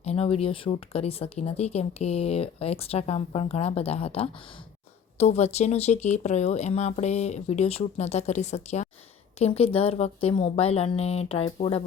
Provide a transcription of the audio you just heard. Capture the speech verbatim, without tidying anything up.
એનો video shoot કરી શકી નથી, કેમ કે એક્સ્ટ્રા કામ પણ ઘણા બધા હતા. તો વચ્ચેનો જે ગેપ રહ્યો એમાં આપણે વિડીયો શૂટ નહોતા કરી શક્યા, કેમ કે દર વખતે મોબાઈલ અને ટ્રાયપોડ.